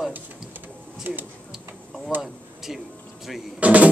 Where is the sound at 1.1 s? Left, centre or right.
Right.